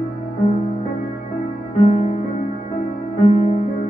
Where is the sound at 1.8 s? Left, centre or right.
Left.